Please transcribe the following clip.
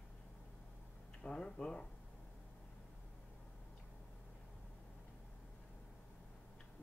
Very good.